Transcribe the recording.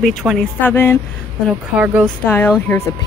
Be 27, little cargo style. Here's a